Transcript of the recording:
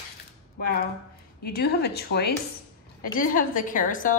Wow. You do have a choice. I did have the carousel.